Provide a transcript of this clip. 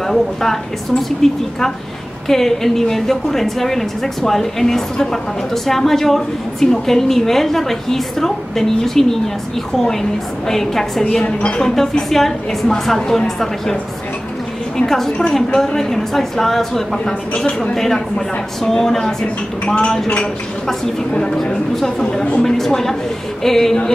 De Bogotá. Esto no significa que el nivel de ocurrencia de violencia sexual en estos departamentos sea mayor, sino que el nivel de registro de niños y niñas y jóvenes que accedieron a una fuente oficial es más alto en estas regiones. En casos, por ejemplo, de regiones aisladas o departamentos de frontera como el Amazonas, el Putumayo, la región del Pacífico, la región incluso de frontera con Venezuela, el